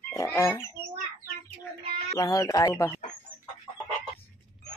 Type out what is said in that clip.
Mahal kayo ba?